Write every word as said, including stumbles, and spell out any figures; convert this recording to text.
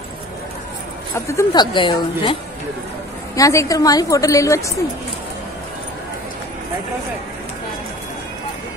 अब तो तुम थक गए हो हैं? यहाँ से एक तरफ हमारी फोटो ले लो अच्छी सी।